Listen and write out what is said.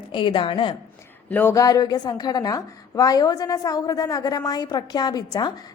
ഏതാണ്? ലോകാരോഗ്യ സംഘടന വയോജന സൗഹൃദ നഗരമായി പ്രഖ്യാപിച്ച